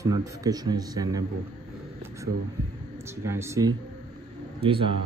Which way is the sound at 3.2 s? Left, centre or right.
Centre.